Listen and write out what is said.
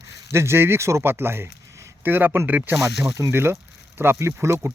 जे जैविक स्वरूपातलं आहे, ते जर आपण ड्रीपच्या माध्यमातून दिलं तर आपली फुलं कुठं.